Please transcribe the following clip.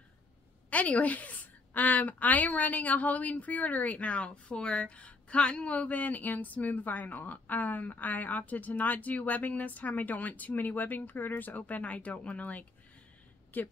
Anyways, I am running a Halloween pre-order right now for cotton woven and smooth vinyl. I opted to not do webbing this time. I don't want too many webbing pre-orders open. I don't want to like get